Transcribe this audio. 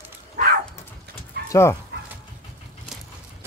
자.